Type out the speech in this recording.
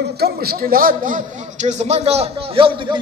کوم مشکلات دي چې زمونږ یو د.